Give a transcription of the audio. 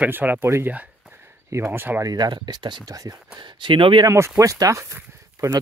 Propenso a la polilla y vamos a validar esta situación. Si no hubiéramos puesta, pues no.